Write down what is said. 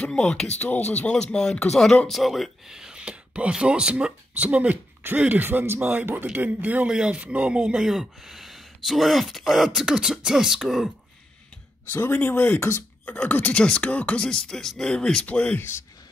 Market stalls as well as mine, because I don't sell it. But I thought some of my trader friends might, but they didn't. They only have normal mayo. So I had to go to Tesco. So anyway, because I go to Tesco because it's nearest place.